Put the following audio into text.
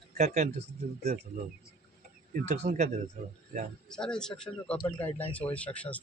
क्या क्या इंस्ट्रक्शन दे रहे थे लोग? इंस्ट्रक्शन क्या दे रहे थे क्या? सारे इंस्ट्रक्शन जो गवर्नमेंट गाइडलाइंस वो इंस्ट्रक्शंस।